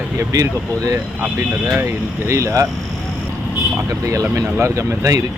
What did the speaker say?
எப்படி இருக்க போகுது அப்படின்றத எனக்கு தெரியல. பார்க்குறதுக்கு எல்லாமே நல்லா இருக்க மாதிரி தான் இருக்குது.